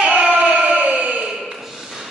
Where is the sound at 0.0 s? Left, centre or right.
Right.